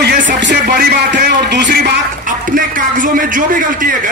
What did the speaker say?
ये सबसे बड़ी बात है। और दूसरी बात, अपने कागजों में जो भी गलती है।